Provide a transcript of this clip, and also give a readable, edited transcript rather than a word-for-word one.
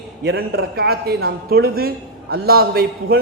2 ரக்காத்தை நாம் தொழுது அல்லாஹுவை புகழ்.